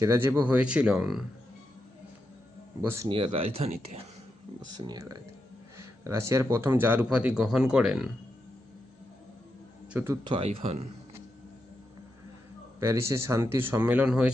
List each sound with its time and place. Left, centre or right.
0.0 s speech: centre
2.8 s speech: centre
9.9 s speech: centre
10.3 s speech: right
12.8 s speech: centre